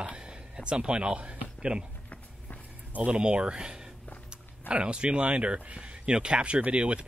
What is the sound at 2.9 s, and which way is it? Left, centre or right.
Speech, right.